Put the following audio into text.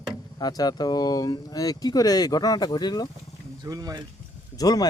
আচ্ছা, তো কি করে এই ঘটনাটা ঘটিল? ঝুল। ঝোল।